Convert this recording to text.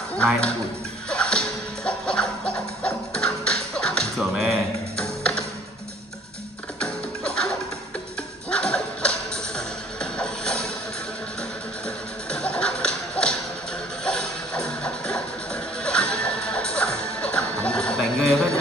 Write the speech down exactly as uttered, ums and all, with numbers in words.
Này, ui. Trưởng này. Đánh ghê hết.